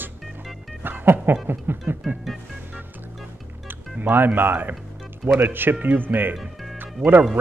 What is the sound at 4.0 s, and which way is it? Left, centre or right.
Speech, right.